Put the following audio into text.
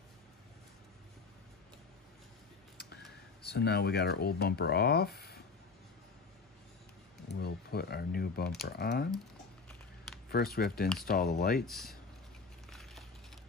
So now we got our old bumper off. We'll put our new bumper on. First we have to install the lights.